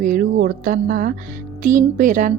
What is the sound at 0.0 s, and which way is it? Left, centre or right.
Speech, right.